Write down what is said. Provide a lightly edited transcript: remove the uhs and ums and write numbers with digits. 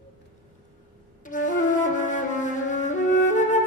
(no speech)